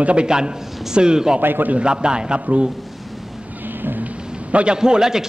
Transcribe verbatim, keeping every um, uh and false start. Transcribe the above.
มันก็เป็นการสื่อออกไปคนอื่นรับได้รับรู้ นอกจากพูดแล้วจะ